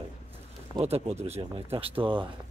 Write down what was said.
Вот так вот, друзья мои. Так что.